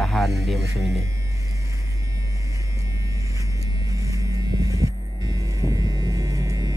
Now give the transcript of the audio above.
Tahan dia macam ini.